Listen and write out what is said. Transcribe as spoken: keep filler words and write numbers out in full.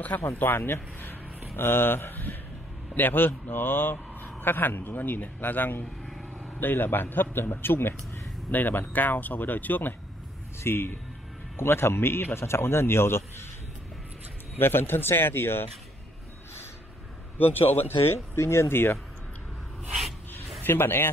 Khác hoàn toàn nhé, ờ, đẹp hơn, nó khác hẳn. Chúng ta nhìn này, la răng đây là bản thấp rồi, bản trung này, đây là bản cao so với đời trước này, thì cũng đã thẩm mỹ và sang trọng hơn rất là nhiều rồi. Về phần thân xe thì uh, gương chậu vẫn thế, tuy nhiên thì uh, phiên bản E.